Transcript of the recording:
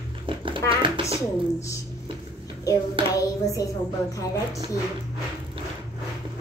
Patins. Vocês vão colocar aqui.